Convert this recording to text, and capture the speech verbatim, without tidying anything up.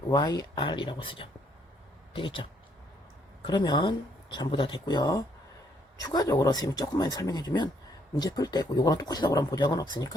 와이알이라고 쓰죠. 되겠죠? 그러면 전부 다 됐고요. 추가적으로 선생님이 조금만 설명해주면 문제 풀 때 요거랑 똑같이 나오라는 보장은 없으니까.